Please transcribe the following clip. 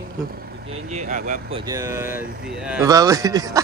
RM3 ah, berapa je Zik ah. Berapa?